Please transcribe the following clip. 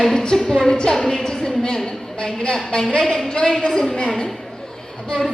അടിച്ച് പൊളിച്ച് അഭിനയിച്ച സിനിമയാണ്. ഭയങ്കരമായിട്ട് എൻജോയ് ചെയ്ത സിനിമയാണ്. അപ്പോൾ ഒരു